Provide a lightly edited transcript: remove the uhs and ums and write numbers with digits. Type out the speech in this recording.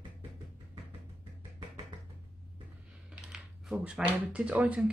Volgens mij heb ik dit ooit een